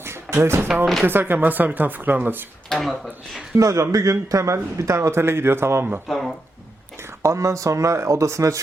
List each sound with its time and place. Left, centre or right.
0.0 s a sound: right
1.0 s speech: right
2.6 s speech: centre
3.6 s speech: right
6.1 s speech: centre
7.2 s speech: right